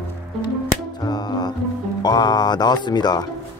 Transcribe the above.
자, 와, 나왔습니다.